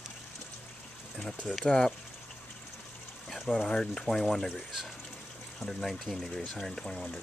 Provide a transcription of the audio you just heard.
And up to the top at about 121 degrees, 119 degrees, 121 degrees.